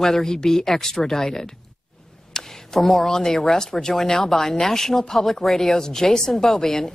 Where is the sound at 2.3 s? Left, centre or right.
Left.